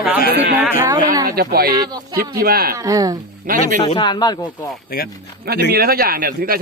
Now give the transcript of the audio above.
10 โมงเช้าเลยนะ น่าจะปล่อยคลิปที่ว่า เออ น่าจะเป็น ชาญบ้านกกอก น่าจะมีอะไรสักอย่างเนี่ยถึงตา